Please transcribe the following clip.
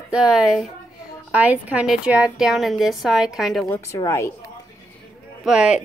The eyes kind of dragged down, and this eye kind of looks right. But